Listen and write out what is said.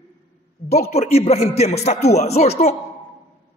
Доктор Ибрахим Темо, статуа. Зошто?